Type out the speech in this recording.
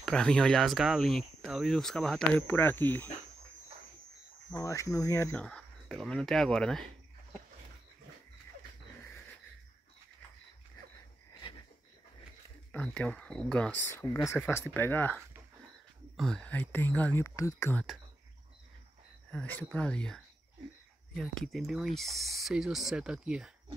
Pra vir olhar as galinhas. Talvez os cabas já estejam por aqui. Mas eu acho que não vieram não. Pelo menos até agora, né? Ah, tem o ganso. O ganso é fácil de pegar. Olha, aí tem galinha por todo canto. Ela está pra ali, ó. E aqui tem bem umas 6 ou 7 aqui, ó.